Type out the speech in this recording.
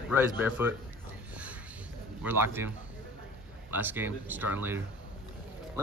Ray's barefoot. We're locked in. Last game, starting later.